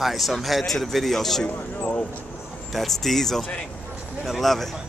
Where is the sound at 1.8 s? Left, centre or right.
Left.